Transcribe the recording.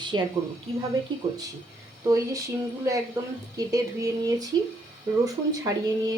Share করব কিভাবে কি করছি। তো এই যে শিমগুলো একদম কেটে ধুয়ে নিয়েছি, রসুন ছাড়িয়ে নিয়ে।